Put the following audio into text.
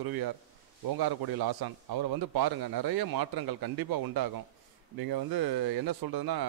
துறவியார் ஓங்காரக்குடிலில் ஆசான் அவரை வந்து பாருங்கள், நிறைய மாற்றங்கள் கண்டிப்பாக உண்டாகும். நீங்கள் வந்து என்ன சொல்கிறதுனா,